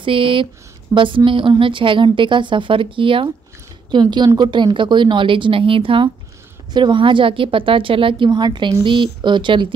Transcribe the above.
से बस में उन्होंने 6 घंटे का सफ़र किया, क्योंकि उनको ट्रेन का कोई नॉलेज नहीं था। फिर वहाँ जाके पता चला कि वहाँ ट्रेन भी चलती।